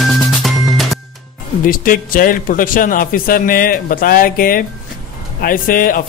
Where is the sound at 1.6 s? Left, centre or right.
Left.